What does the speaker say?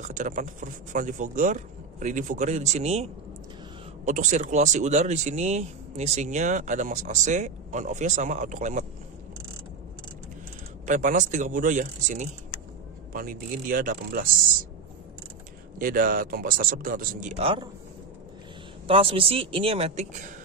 Kaca depan front defogger, rear defogger di sini. Untuk sirkulasi udara di sini, nisingnya ada mas AC, on off-nya sama auto climate. Paling panas 32 ya di sini. Paling dingin dia 18. Ini ada tombol start stop dengan tulisan GR. Transmisi ini matic.